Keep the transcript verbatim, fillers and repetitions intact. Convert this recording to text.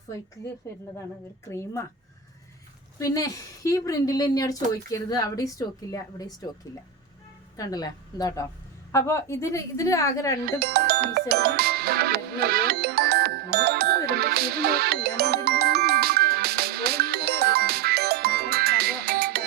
വൈറ്റിൽ വരുന്നതാണ്, ഒരു ക്രീമാ. പിന്നെ ഈ പ്രിന്റിൽ തന്നെയാണ് ചോദിക്കരുത്, അവിടെ സ്റ്റോക്കില്ല, ഇവിടെ സ്റ്റോക്കില്ല. കണ്ടല്ലേ? എന്താട്ടോ. അപ്പോൾ ഇതിൽ ഇതിൽ ആകെ രണ്ട് പീസ് വരുന്നുള്ളൂ. ഇത് നോക്കില്ല.